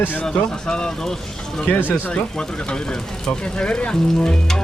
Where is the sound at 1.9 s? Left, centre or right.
Left.